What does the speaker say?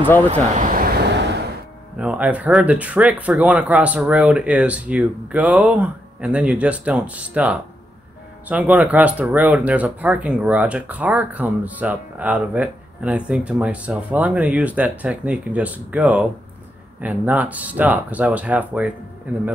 All the time. Now, I've heard the trick for going across a road is you go and then you just don't stop. So I'm going across the road and there's a parking garage. A car comes up out of it, and I think to myself, well, I'm going to use that technique and just go and not stop, because I was halfway in the middle.